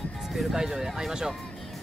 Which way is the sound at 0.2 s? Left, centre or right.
Centre.